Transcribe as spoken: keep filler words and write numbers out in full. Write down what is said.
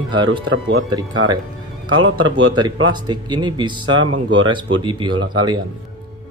Harus terbuat dari karet. Kalau terbuat dari plastik, ini bisa menggores bodi biola kalian.